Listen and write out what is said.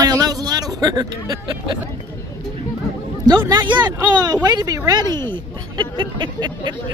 That was a lot of work. No, not yet. Oh, way to be ready.